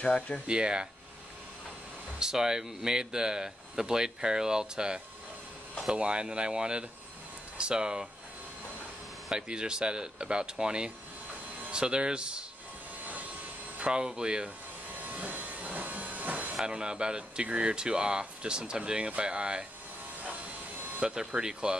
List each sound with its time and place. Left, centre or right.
0.5 s speech: right
2.1 s speech: centre
9.3 s speech: right
13.7 s a sound: right
14.0 s speech: right
15.0 s a sound: right
16.6 s speech: right
21.0 s speech: right